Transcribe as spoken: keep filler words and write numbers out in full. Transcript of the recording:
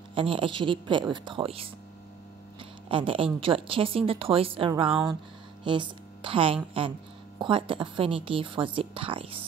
And he actually played with toys. And they enjoyed chasing the toys around his tank and quite the affinity for zip ties.